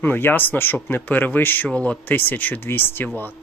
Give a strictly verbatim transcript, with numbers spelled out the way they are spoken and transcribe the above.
Ну, ясно, щоб не перевищувало тисячу двісті ват.